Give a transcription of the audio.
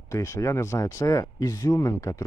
Тиша. Я не знаю, це изюминка.